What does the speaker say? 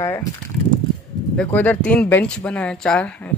है। देखो इधर 3 बेंच बना है, 4।